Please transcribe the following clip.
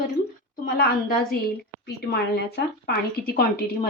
करून तुम्हाला अंदाज येईल पीठ मळण्याचा, पाणी किती क्वांटिटीमध्ये.